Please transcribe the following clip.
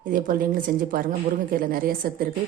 இதே போல் நீங்களும் செஞ்சு பாருங்கள். முருங்கைக்கீரையில் நிறைய சத்து இருக்குது.